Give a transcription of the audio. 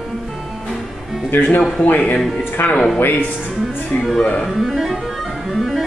There's no point, and it's kind of a waste to.